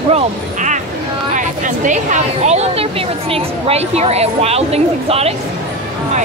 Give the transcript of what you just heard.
Rome. All right, and they have all of their favorite snakes right here at Wild Things Exotics. All right.